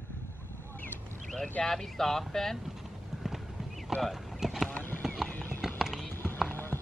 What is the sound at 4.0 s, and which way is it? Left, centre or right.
Clip-clop, centre.